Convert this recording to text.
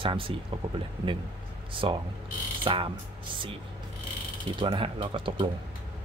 3 4 ก็กดไปเลย 1 2 3 4 4 ตัวนะฮะเราก็ตกลง